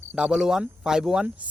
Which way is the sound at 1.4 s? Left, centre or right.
Right.